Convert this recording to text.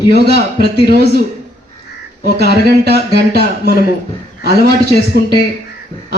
యోగా ప్రతిరోజు ఒక అరగంట గంట మనము అలవాటు చేసుకుంటే.